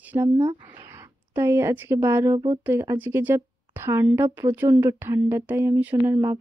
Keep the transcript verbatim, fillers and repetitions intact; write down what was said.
ছিলাম না, তাই আজকে বার হবো। তো আজকে যা ঠান্ডা, প্রচণ্ড ঠান্ডা, তাই আমি সোনার মা।